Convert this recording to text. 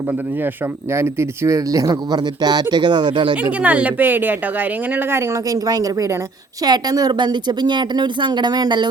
നിർബന്ധത്തിന് ശേഷം ഞാൻ തിരിച്ചു വരില്ല എന്നൊക്കെ പറഞ്ഞ് ടാറ്റൊക്കെ തന്നിട്ടാണ് എനിക്ക് നല്ല പേടിയാട്ടോ കാര്യം. ഇങ്ങനെയുള്ള കാര്യങ്ങളൊക്കെ എനിക്ക് ഭയങ്കര പേടിയാണ്. പക്ഷേ ഏട്ടൻ നിർബന്ധിച്ചപ്പോൾ ചേട്ടനൊരു സങ്കടം വേണ്ടല്ലോ.